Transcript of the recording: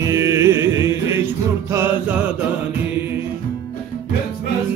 Murtaza Daniş. Yetmez.